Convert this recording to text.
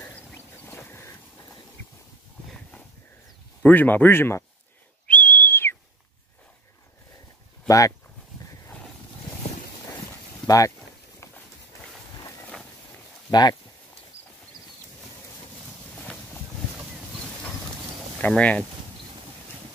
Boojima, boojima. Back. Back. Back. Come round.